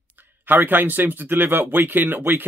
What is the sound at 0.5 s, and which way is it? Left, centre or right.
Speech, right.